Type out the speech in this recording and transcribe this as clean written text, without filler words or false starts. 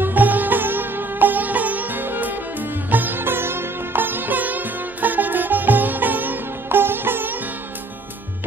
(no speech)